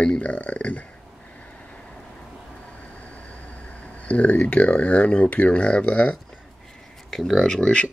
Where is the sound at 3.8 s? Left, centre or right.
Left.